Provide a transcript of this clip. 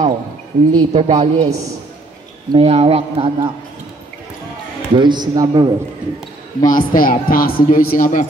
Lito Valles. May hawak na anak. Jersey number Master, pass to jersey number.